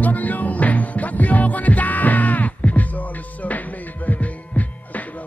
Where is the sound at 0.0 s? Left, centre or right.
Left.